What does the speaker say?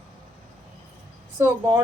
So.